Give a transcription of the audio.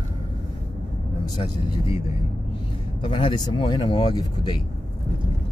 المساجد الجديدة هنا. طبعا هذه يسموها هنا مواقف كدي.